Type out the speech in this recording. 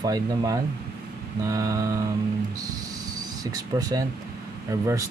Naman na 6% reverse.